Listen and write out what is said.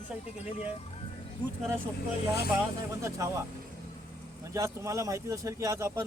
इथे केलेली आहे. तूच खरा शोभतो या बाळासाहेबांचा छावा. म्हणजे आज तुम्हाला माहितीच असेल की आज आपण.